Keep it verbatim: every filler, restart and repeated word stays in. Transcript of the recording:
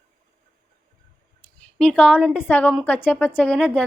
మీరు కావాలంటే సగం కచ్చపచ్చగైనా.